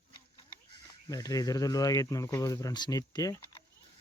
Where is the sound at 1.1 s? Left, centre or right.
Centre.